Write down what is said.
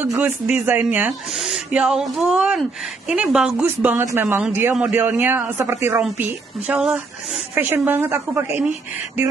Bagus desainnya. Ya ampun, ini bagus banget memang. Dia modelnya seperti rompi. Masya Allah, fashion banget aku pakai ini di.